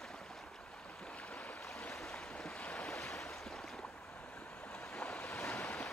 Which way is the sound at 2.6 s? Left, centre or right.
Left.